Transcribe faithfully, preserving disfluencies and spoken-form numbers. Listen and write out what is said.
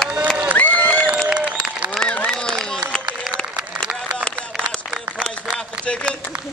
Come on over here and grab out that last grand prize raffle ticket.